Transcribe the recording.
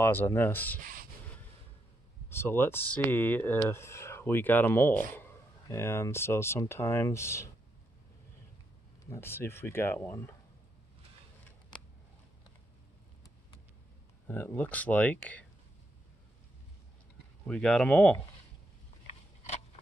Pause on this. So let's see if we got a mole. And so sometimes, let's see if we got one. And it looks like we got a mole.